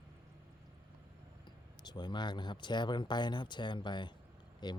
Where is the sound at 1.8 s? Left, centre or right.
Centre.